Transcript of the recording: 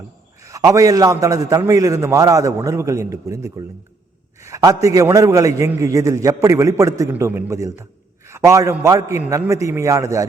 அவையெல்லாம் தனது தன்மையிலிருந்து மாறாத உணர்வுகள் என்று புரிந்து கொள்ளுங்கள். அத்தகைய உணர்வுகளை எங்கு, எதில், எப்படி வெளிப்படுத்துகின்றோம் என்பதில்தான் வாழும் வாழ்க்கையின் நன்மை தீமையானது.